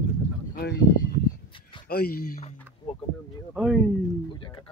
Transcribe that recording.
Ay. Ay. Ay.